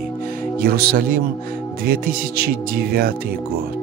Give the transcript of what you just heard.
Иерусалим, 2009 год.